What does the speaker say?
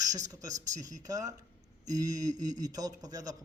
Wszystko to jest psychika i to odpowiada po